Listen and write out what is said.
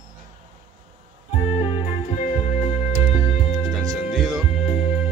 Está encendido.